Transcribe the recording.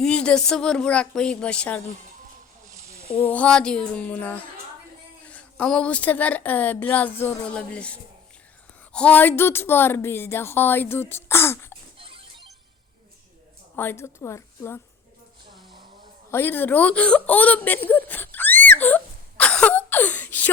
%0 bırakmayı başardım. Oha diyorum buna. Ama bu sefer biraz zor olabilir. Haydut var bizde. Haydut. Haydut var lan. Hayırdır oğlum? Oğlum beni gör.